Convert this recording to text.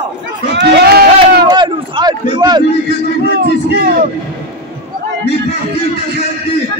والو صحابي والو. Mi parti.